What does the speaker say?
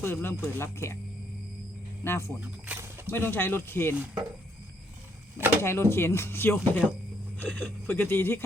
เริ่มเปิดรับแขก หน้าฝน ไม่ต้องใช้รถเคน ไม่ต้องใช้รถเคน ยกแล้ว ปกติที่